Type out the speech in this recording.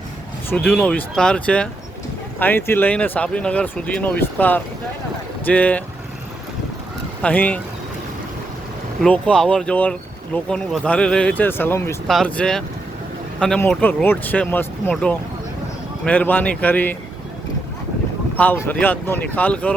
સુધીનો વિસ્તાર છે. અહીંથી લઈને સાબરીનગર સુધીનો વિસ્તાર, જે અહીં લોકો અવર જવર લોકોનું વધારે રહે છે. સલમ વિસ્તાર છે અને મોટો રોડ છે, મસ્ત મોટો. મહેરબાની કરી આ ફરિયાદનો નિકાલ કરો.